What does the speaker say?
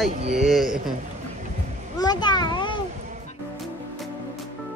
ये। मजा आए।